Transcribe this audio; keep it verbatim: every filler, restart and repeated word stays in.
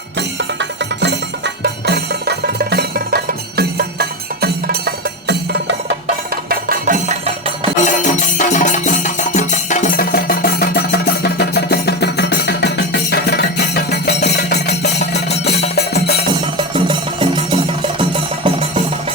(no speech)